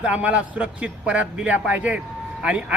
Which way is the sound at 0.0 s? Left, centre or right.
Centre.